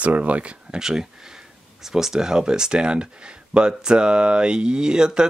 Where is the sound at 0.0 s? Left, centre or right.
Right.